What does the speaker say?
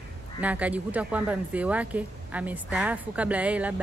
Na akajikuta kwamba mzee wake amestaafu kabla yeye labda.